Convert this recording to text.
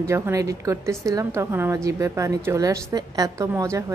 যখন এডিট করতেছিলাম তখন আমার জিভে পানি চলে আসছে, এত মজা।